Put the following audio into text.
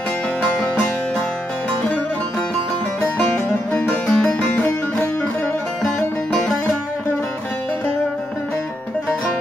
(no speech)